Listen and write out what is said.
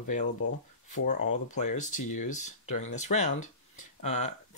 Available for all the players to use during this round.